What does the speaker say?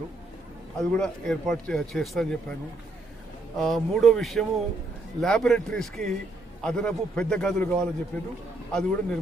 అది కూడా ఏర్పాటు చేస్తానని చెప్పాను. మూడో విషయము, ల్యాబొరేటరీస్కి అదనపు పెద్ద గదులు కావాలని చెప్పారు, అది కూడా.